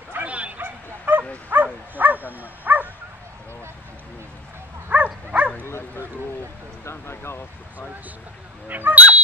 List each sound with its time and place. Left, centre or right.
0.1 s bow-wow: right
0.6 s bow-wow: right
1.5 s dog: right
4.8 s dog: right
5.7 s bow-wow: left
6.8 s speech: left
8.6 s speech: right